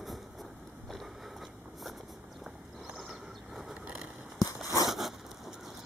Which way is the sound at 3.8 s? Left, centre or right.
Centre.